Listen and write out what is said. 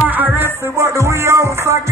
Arrest but the way house.